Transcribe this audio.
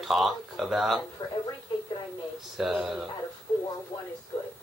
Talk about. For every cake that I make, So out of four, one is good.